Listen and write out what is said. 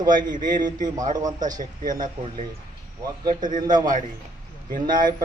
ಇದೇ ರೀತಿ ಮಾಡುವಂಥ ಶಕ್ತಿಯನ್ನು ಕೊಡಲಿ, ಒಗ್ಗಟ್ಟದಿಂದ ಮಾಡಿ, ಭಿನ್ನಾಭಿಪ್ರಾಯ.